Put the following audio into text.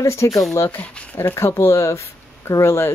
Let us take a look at a couple of gorillas.